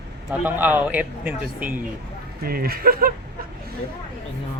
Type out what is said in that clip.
เราต้องเอา f 1.4 นี่ ไอ้เงา